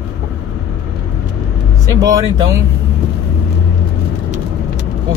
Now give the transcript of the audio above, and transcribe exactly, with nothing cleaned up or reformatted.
Simbora então.